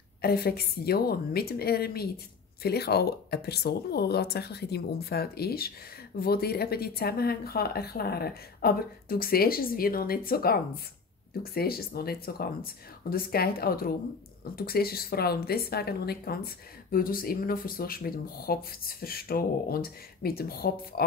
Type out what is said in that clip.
Reflexion mit dem Eremit, vielleicht auch eine Person, die tatsächlich in deinem Umfeld ist, die dir eben die Zusammenhänge kann erklären kann. Aber du siehst es wie noch nicht so ganz. Du siehst es noch nicht so ganz. Und es geht auch darum, und du siehst es vor allem deswegen noch nicht ganz, weil du es immer noch versuchst, mit dem Kopf zu verstehen und mit dem Kopf.